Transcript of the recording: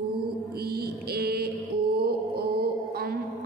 उ, ई, ए, ओ, औ, अम।